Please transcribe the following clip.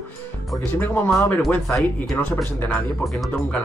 Porque siempre como me ha dado vergüenza ir y que no se presente nadie, porque no tengo un canal.